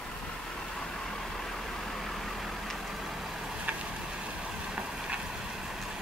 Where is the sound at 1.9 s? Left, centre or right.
Centre.